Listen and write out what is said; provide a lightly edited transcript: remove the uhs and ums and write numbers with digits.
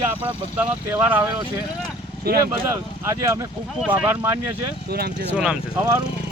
આપણા બધાનો તહેવાર આવેલો છે, એ બદલ આજે અમે ખૂબ ખૂબ આભાર માનીએ છીએ. શું નામ છે? અમારું?